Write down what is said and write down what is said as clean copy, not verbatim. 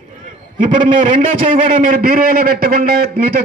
ఇప్పుడు మీ రెండో చేయి కూడా మీరు బీరువాలో పెట్టకుండా మీతో.